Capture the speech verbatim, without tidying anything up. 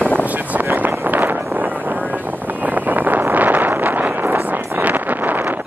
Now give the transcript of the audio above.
You should see that coming through right there on your end. Be able to see it.